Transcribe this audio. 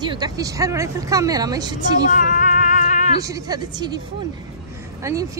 كاع في شحال وراهي في الكاميرا ماهيش التليفون. ملي شريت هذا التليفون راني.